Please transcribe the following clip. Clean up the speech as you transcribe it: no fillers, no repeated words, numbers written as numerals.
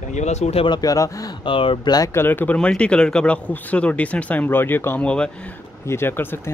ये वाला सूट है बड़ा प्यारा और ब्लैक कलर के ऊपर मल्टी कलर का बड़ा खूबसूरत और डिसेंट सा एम्ब्रॉयडरी काम हुआ हुआ है, ये चेक कर सकते हैं।